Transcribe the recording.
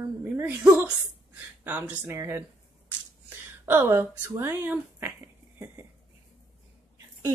Memory loss. No, I'm just an airhead. Oh well, it's who I am.